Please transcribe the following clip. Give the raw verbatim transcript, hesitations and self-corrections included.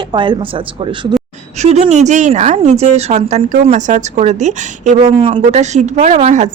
Oil massage করি। শুধু শুধু নিজেই না, নিজের সন্তানকেও ম্যাসাজ করে দিই এবং গোটা শীতভর আমার।